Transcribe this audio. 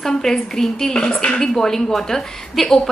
Compressed green tea leaves in the boiling water, they open.